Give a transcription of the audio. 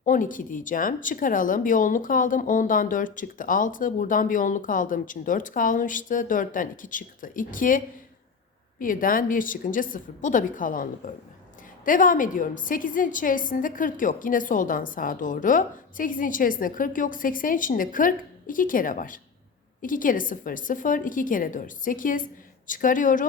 12 diyeceğim. Çıkaralım. Bir onluk aldım. 10'dan 4 çıktı 6. Buradan bir onluk aldığım için 4 kalmıştı. 4'ten 2 çıktı 2. 1'den 1 çıkınca 0. Bu da bir kalanlı bölme. Devam ediyorum. 8'in içerisinde 40 yok. Yine soldan sağa doğru. 8'in içerisinde 40 yok. 80'in içinde 40 2 kere var. 2 kere 0 0. 2 kere 4 8. Çıkarıyorum.